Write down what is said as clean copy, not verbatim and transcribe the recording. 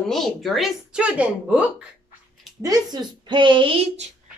Need your student book. This is page.